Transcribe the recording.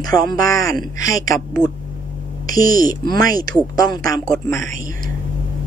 พร้อมบ้านให้กับบุตร ที่ไม่ถูกต้องตามกฎหมาย